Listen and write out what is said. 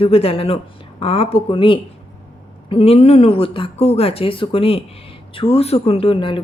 ఎదుగుదలను ఆపుకుని నిన్ను నువ్వు తక్కువగా చేసుకుని చూసుకుంటూ.